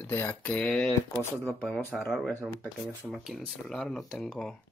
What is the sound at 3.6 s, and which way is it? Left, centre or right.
Speech, centre.